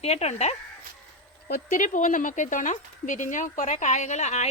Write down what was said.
കിട്ടിയിട്ടുണ്ട്. ഒത്തിരി പൂ നമുക്ക് ഇത്തവണ വിരിഞ്ഞ കുറേ കായകൾ.